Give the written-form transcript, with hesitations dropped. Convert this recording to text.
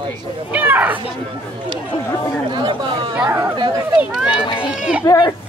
Embarrassed.